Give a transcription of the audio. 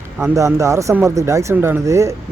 அந்த அந்த அரச மரத்துக்கு ஆக்சிடென்ட் ஆனது.